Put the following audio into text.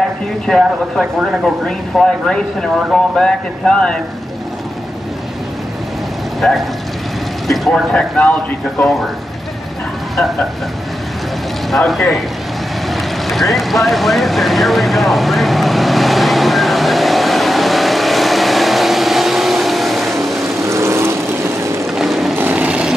Back to you, Chad. It looks like we're going to go green flag racing, and we're going back in time. Back before technology took over. Okay. The green flag waves, and here we go.